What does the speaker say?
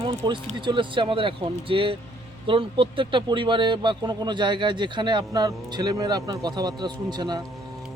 এমন পরিস্থিতি চলে এসেছে আমাদের এখন যে ধরুন প্রত্যেকটা পরিবারে বা কোনো কোনো জায়গায় যেখানে আপনার ছেলেমেয়েরা আপনার কথাবার্তা শুনছে না।